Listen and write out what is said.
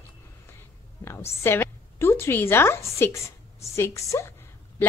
Now 7, 2 threes are 6. 6.